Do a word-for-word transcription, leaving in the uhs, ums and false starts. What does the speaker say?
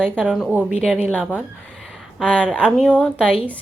কারণ ও বিরিয়ানি লাভার, আর আমিও তাই।